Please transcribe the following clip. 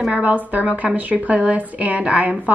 Maribel's thermochemistry playlist, and I am